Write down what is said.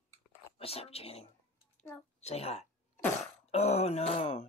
What's up, Channing? No. Say hi. Oh, no.